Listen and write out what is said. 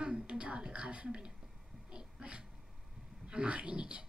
Betalen, ik ga even naar binnen. Nee, weg. Hij mag hier niet.